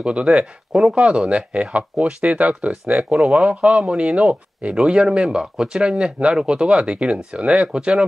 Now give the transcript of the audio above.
いうことで、このカードをね、発行していただくとですね、このワンハーモニーのロイヤルメンバー、こちらにね、なることができるんですよね。こちらの